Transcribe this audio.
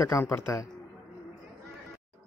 का काम करता है।